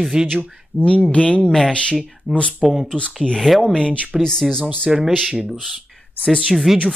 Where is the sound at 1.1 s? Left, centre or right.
Left.